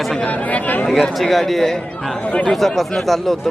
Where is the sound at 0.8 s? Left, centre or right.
Centre.